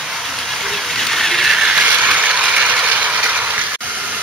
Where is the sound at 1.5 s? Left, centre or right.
Right.